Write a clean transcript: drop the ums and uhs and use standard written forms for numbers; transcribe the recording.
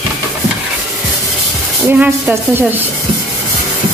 আমি হাসতে হাসতে শেষ।